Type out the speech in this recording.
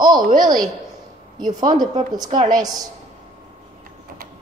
Oh, really? You found the purple scar, nice.